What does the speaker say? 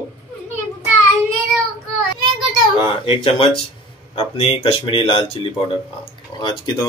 हाँ, एक चम्मच अपनी कश्मीरी लाल चिल्ली पाउडर। आज की तो।